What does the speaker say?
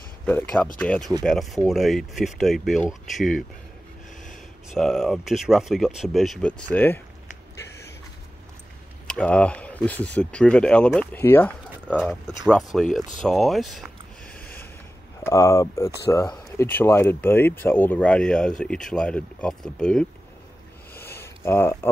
Then it comes down to about a 14, 15 mil tube. So I've just roughly got some measurements there. This is the driven element here. It's roughly its size. It's a insulated beam, so all the radios are insulated off the boom.